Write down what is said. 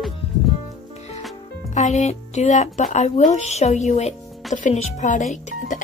I didn't do that, but I will show you it, the finished product, at the